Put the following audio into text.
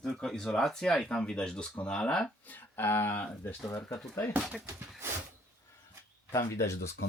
Tylko izolacja i tam widać doskonale. Widać to, Werka, tutaj? Tak. Tam widać doskonale.